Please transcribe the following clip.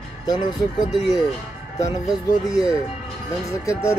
Tane Kadriye, tane Vezoriye, Ben Zeketari.